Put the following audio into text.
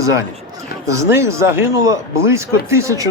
З них загинуло близько 1000.